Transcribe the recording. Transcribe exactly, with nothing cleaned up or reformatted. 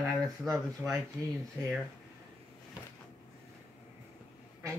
I just love this white jeans here. And